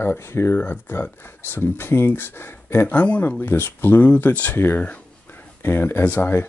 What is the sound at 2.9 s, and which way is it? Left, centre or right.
Speech, left.